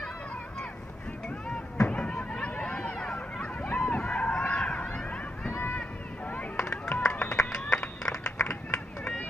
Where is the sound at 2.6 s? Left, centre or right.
Left.